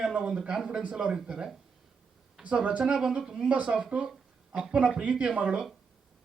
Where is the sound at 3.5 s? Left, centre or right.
Right.